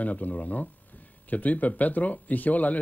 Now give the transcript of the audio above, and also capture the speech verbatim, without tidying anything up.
Από τον ουρανό και του είπε: Πέτρο, είχε όλα.